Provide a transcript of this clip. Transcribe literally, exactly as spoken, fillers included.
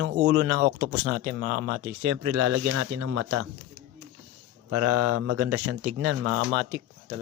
Yung ulo ng octopus natin, mga kamatik. Siyempre lalagyan natin ng mata para maganda siyang tignan, mga kamatik.